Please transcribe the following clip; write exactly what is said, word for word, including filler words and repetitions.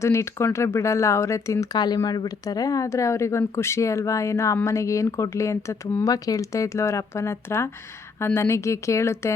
ಅದನ್ನ ಇಟ್ಕೊಂಡ್ರೆ ಬಿಡಲ್ಲ, ಅವರೇ ತಿಂದು ಖಾಲಿ ಮಾಡಿಬಿಡ್ತಾರೆ. ಆದರೆ ಅವ್ರಿಗೊಂದು ಖುಷಿ ಅಲ್ವಾ, ಏನೋ ಅಮ್ಮನಿಗೆ ಏನು ಕೊಡಲಿ ಅಂತ ತುಂಬ ಕೇಳ್ತಾಯಿದ್ಲು ಅವ್ರ ಅಪ್ಪನ ಹತ್ರ. ನನಗೆ ಕೇಳುತ್ತೆ.